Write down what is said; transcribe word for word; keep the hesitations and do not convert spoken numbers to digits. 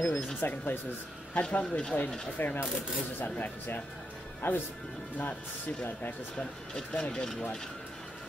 Who was in second place was had probably played a fair amount, but was just out of practice, yeah. I was not super out of practice, but it's been a good, what,